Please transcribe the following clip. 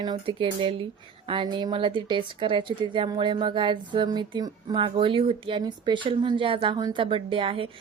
नव्हती केलेली आणि मला ती टेस्ट करायची होती, त्यामुळे मग आज मी ती मागवली होती. आणि स्पेशल म्हणजे आज आहोंचा बड्डे आहे.